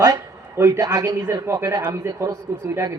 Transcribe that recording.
হয়, ওইটা আগে নিজের পকেটে আমি যে খরচ করছি ওইটা আগে।